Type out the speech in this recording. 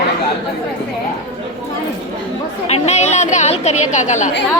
ಅಣ್ಣ ಇಲ್ಲ ಅಂದ್ರೆ ಹಾಲು ಕರಿಯಕ್ಕಾಗಲ್ಲ.